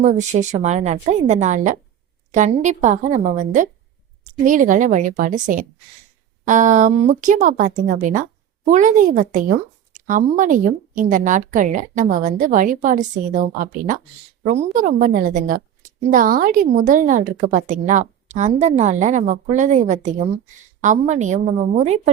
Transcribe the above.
விசேஷமான நாட்கள். இந்த நாளில் கண்டிப்பாக நம்ம வந்து வீடுகளில் வழிபாடு செய்யணும். முக்கியமாக பார்த்தீங்க அப்படின்னா குலதெய்வத்தையும் அம்மனையும் இந்த நாட்களில் நம்ம வந்து வழிபாடு செய்தோம் அப்படின்னா ரொம்ப ரொம்ப நல்லதுங்க. இந்த ஆடி முதல் நாள் இருக்குது பார்த்தீங்களா, அந்த நாளில் நம்ம குலதெய்வத்தையும் அம்மனையும் நம்ம முறைப்படி